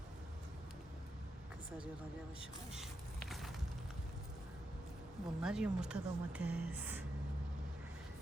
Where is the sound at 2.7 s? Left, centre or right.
Centre.